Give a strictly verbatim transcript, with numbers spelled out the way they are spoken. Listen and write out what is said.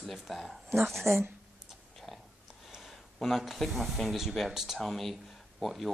Live there? Nothing. Okay. When I click my fingers, you'll be able to tell me what your